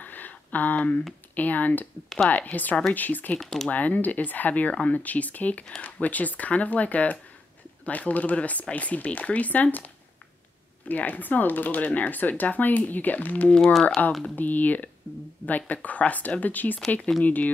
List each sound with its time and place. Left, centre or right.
0.0 s a sound: left
1.3 s speech: left
3.3 s speech: centre
3.7 s speech: left
10.9 s speech: left